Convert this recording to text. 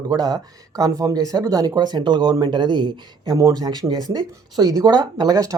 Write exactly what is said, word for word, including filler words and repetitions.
కూడా కన్ఫర్మ్ చేశారు. దానికి కూడా సెంట్రల్ గవర్నమెంట్ అనేది అమౌంట్ శాంక్షన్ చేసింది. సో ఇది కూడా మెల్లగా స్టార్ట్.